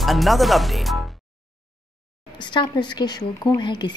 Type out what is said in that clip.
Another update. Star Plus के show गुम है किसी।